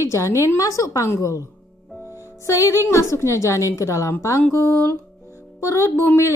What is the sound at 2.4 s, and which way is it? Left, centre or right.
A woman's voice, left.